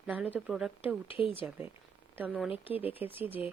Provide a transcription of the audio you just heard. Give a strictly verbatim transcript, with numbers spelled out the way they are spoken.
নাহলে তো প্রোডাক্টটা উঠেই যাবে। তো আমি অনেককেই দেখেছি যে।